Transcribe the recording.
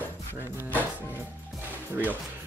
Brightness, there we go.